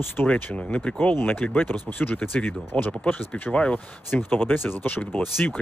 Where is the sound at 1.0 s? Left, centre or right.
Left.